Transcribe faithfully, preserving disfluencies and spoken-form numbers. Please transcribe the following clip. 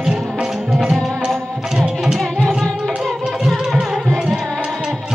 జాతర.